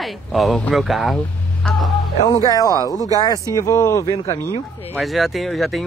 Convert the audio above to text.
Ó, vamos pro meu carro. É um lugar, ó, o lugar assim eu vou ver no caminho, mas já tenho.